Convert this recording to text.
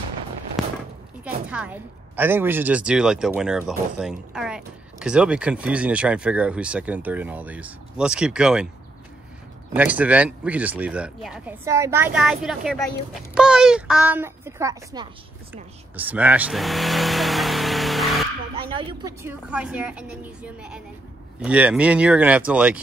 You guys tied. I think we should just do the winner of the whole thing. All right. Because it'll be confusing to try and figure out who's second and third in all these. Let's keep going. Next event, we could just leave that. Yeah, okay. Sorry. Bye, guys. We don't care about you. Bye. The smash. The smash. The smash thing. I know you put two cars there and then you zoom it and then... Yeah, me and you are going to have to